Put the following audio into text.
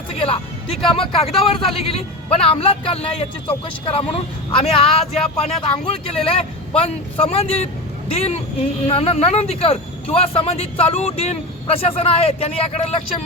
गेला, ती कामं कागदावर झाली गेली पण अंमलात काल नाही, याची चौकशी करा म्हणून आम्ही आज या पाण्यात आंघोळ केलेलं आहे. पण संबंधित डीन ननंदीकर किंवा संबंधित चालू डीन प्रशासन आहे त्यांनी याकडे लक्ष.